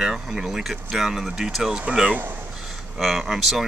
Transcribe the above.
I'm going to link it down in the details below. I'm selling